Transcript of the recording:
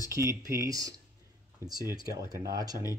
This keyed piece, you can see it's got like a notch on each